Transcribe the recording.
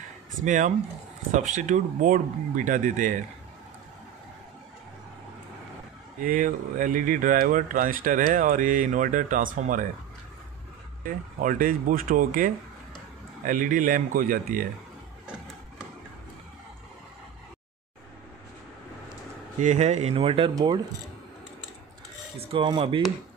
इसमें हम substitute board बिठा देते हैं। ये LED driver transistor है और ये इन्वर्टर ट्रांसफार्मर है। वोल्टेज बूस्ट होके LED lamp को जाती है। ये है इन्वर्टर बोर्ड, इसको हम अभी